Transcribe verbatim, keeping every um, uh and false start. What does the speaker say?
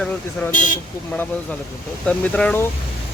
चॅनलवरती सर्वांचं खूप खूप मनापासून स्वागत करतो. तर मित्रांनो.